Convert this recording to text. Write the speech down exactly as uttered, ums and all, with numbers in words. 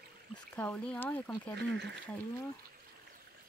Os caulinhos, olha como que é lindo. Saiu.